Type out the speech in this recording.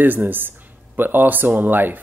Business, but also in life.